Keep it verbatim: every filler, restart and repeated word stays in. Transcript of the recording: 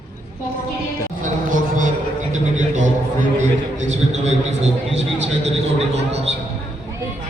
Final call for intermediate dog, grade eight, exhibit number eighty-four. Please be inside the ring or do not absent.